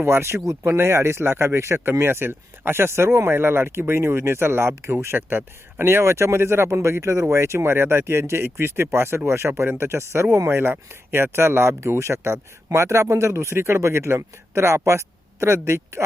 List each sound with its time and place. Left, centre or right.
0.0 s speech: right
5.8 s speech: right